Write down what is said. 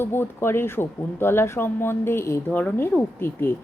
বোধ করে শকুন্তলা সম্বন্ধে এ ধরনের উক্তিতে।